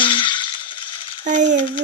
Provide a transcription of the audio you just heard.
Hayır.